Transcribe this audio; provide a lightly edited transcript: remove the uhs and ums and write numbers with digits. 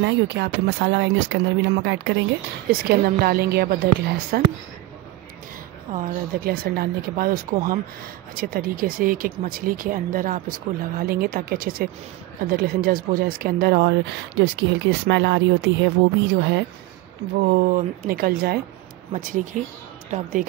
है, क्योंकि आप मसाला लगाएंगे उसके अंदर भी नमक ऐड करेंगे। इसके अंदर हम डालेंगे अब अदरक लहसुन, और अदरक लहसुन डालने के बाद उसको हम अच्छे तरीके से एक एक मछली के अंदर आप इसको लगा लेंगे ताकि अच्छे से अदरक लहसुन जज्ब हो जाए इसके अंदर, और जो इसकी हल्की स्मेल आ रही होती है वो भी जो है वो निकल जाए मछली की। तो आप देख।